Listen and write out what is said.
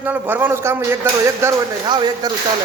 ભરવાનું જ કામ એક ધારું એક ધારું, એટલે હાવ એક ધારું ચાલે.